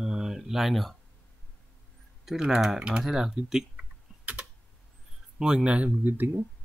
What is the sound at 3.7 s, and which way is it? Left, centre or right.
Typing, right.